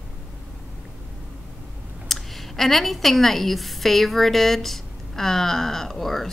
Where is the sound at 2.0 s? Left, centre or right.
Centre.